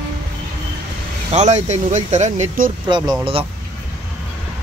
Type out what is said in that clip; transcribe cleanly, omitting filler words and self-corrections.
4500 ரூவாய்க்கு தரேன். Network problem, அவ்வளோதான்.